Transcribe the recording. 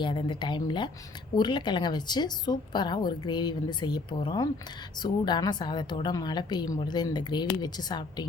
இந்த டைமில் உருளைக்கிழங்க வச்சு சூப்பராக ஒரு கிரேவி வந்து செய்ய போகிறோம். சூடான சாதத்தோட மழை பெய்யும் பொழுது இந்த கிரேவி வச்சு சாப்பிட்டீங்க.